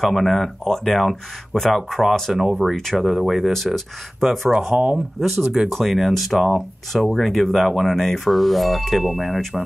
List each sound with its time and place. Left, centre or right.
0.0 s speech: centre
4.5 s speech: centre